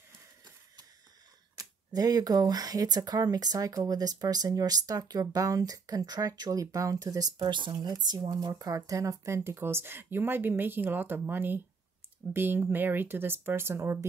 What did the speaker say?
There you go. It's a karmic cycle with this person. You're stuck. You're bound, contractually bound to this person. Let's see one more card. Ten of Pentacles. You might be making a lot of money being married to this person or